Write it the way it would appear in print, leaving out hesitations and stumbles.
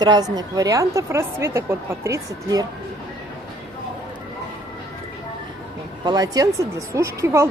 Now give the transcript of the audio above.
Разных вариантов расцветок, вот по 30 лир. Полотенце для сушки